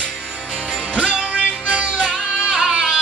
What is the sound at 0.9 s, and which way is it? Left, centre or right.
Music, right.